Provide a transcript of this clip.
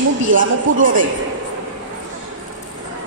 Bílému pudlovi.